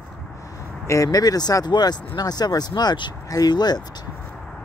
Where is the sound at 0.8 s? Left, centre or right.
Left.